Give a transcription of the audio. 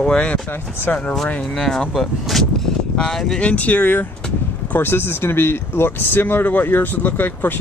Away. In fact, it's starting to rain now, but in the interior, of course, this is going to look similar to what yours would look like. Of course,